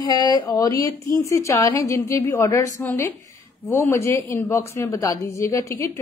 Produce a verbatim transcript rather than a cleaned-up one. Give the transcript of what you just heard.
है और ये तीन से चार हैं, जिनके भी ऑर्डर्स होंगे वो मुझे इनबॉक्स में बता दीजिएगा, ठीक है।